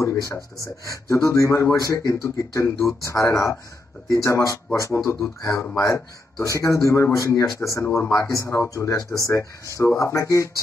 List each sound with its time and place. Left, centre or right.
0.0 s speech: left